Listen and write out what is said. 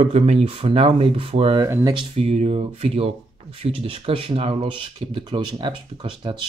Menu for now. Maybe for a next video future discussion, I will also skip the closing apps because that's